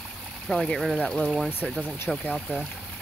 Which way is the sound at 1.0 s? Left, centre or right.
Centre.